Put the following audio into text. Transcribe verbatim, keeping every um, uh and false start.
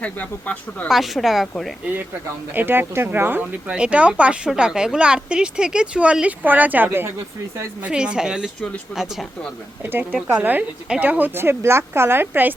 থাকবে আপু পাঁচশো টাকা। পাঁচশো টাকা করে। এই একটা গাউন দেখেন। এটা একটা গ্রাউন্ড, এটাও পাঁচশো টাকা। এগুলো আটত্রিশ থেকে চুয়াল্লিশ পরা যাবে। থাকবে free size, maximum size। বিয়াল্লিশ চুয়াল্লিশ পর্যন্ত আচ্ছা। পড়তে পারবেন। এটা একটা কালার, এটা হচ্ছে black colour, price.